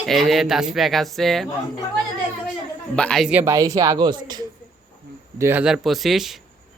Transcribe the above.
এই যে তাসফিয়া খাচ্ছে। আজকে 22শে আগস্ট 2025।